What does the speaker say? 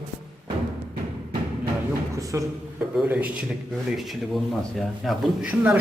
Ya yok kusur. Böyle işçilik, böyle işçilik olmaz ya. Ya şunları.